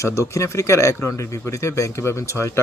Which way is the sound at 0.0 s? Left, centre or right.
Left.